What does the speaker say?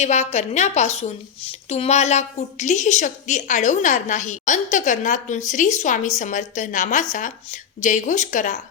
सेवा करण्यापासून तुम्हाला कुठलीही शक्ती अडवणार नाही. अंतकरणातून श्री स्वामी समर्थ नामाचा जयघोष करा.